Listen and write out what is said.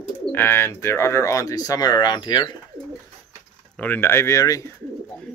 And their other aunt is somewhere around here. Not in the aviary.